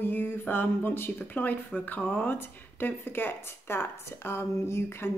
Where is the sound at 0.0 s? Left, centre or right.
Left.